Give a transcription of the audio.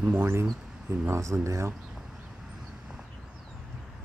Morning in Roslindale.